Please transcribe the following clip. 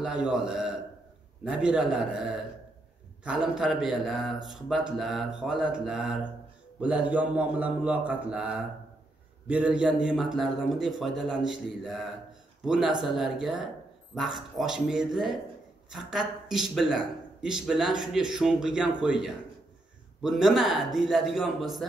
Ayoli, nabiralari, ta'lim tarbiyalar, suhbatlar, holatlar, bo'ladigan muomala muloqotlar, berilgan ne'matlardan bunday foydalanishliklar, bu narsalarga vaqt oshmaydi, faqat ish bilan shunday sho'ng'igan qo'ygan. Bu nima deyiladigan bo'lsa.